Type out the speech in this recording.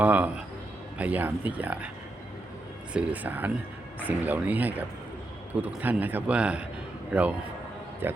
ก็ พยายามที่จะ สื่อสารสิ่งเหล่านี้ให้กับ ทุกๆท่านนะครับว่า เรา จะ